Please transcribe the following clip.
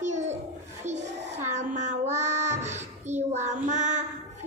fis samawati wa ma.